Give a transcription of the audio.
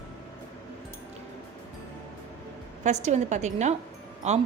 First வந்து பார்த்திங்கன்னா ஆம்.